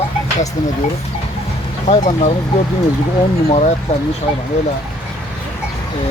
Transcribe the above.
Teslim ediyoruz. Hayvanlarımız gördüğünüz gibi 10 numara etlenmiş hayvan. Öyle.